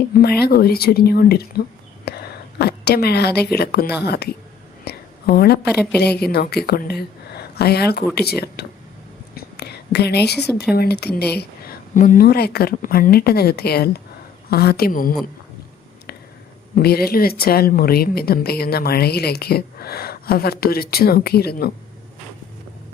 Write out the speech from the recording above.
മഴ കോരിച്ചൊരിഞ്ഞുകൊണ്ടിരുന്നു. അറ്റമെഴാതെ കിടക്കുന്ന ആദി. ഓളപ്പരപ്പിലേക്ക് നോക്കിക്കൊണ്ട് അയാൾ കൂട്ടിച്ചേർത്തു. ഗണേശ സുബ്രഹ്മണ്യത്തിന്റെ 300 ഏക്കർ മണ്ണിട്ട് നികത്തിയാൽ ആദി മുങ്ങും. വിരലുവെച്ചാൽ മുറിയും വിധം പെയ്യുന്ന മഴയിലേക്ക് അവർ തുറിച്ചു നോക്കിയിരുന്നു.